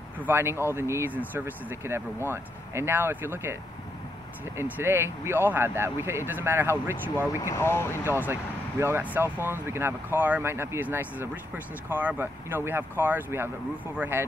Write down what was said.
Providing all the needs and services they could ever want. And now if you look at in today, we all have that. It doesn't matter how rich you are, we can all indulge. Like, we all got cell phones, we can have a car. It might not be as nice as a rich person's car, but we have cars, we have a roof overhead.